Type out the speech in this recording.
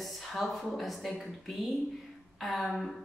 As helpful as they could be.